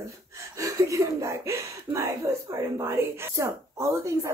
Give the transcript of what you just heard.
Getting back my postpartum body. So all the things I